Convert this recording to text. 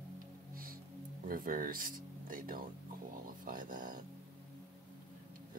Reversed, they don't qualify that.